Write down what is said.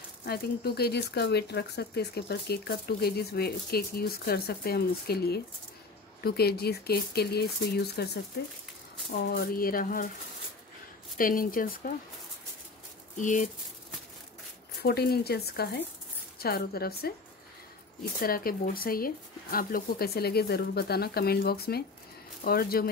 I think 2 kgs का wait रख सकते हैं इसके ऊपर केक का। 2 kgs cake use कर सकते हैं हम उसके लिए, 2 kgs cake के लिए इसको यूज़ कर सकते हैं। और ये रहा 10 इंचेस का, ये 14 इंचेस का है चारों तरफ से। इस तरह के बोर्ड्स है ये। आप लोग को कैसे लगे ज़रूर बताना कमेंट बॉक्स में। और जो